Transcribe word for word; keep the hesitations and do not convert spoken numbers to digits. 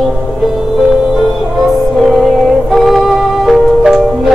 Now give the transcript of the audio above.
Me a servant.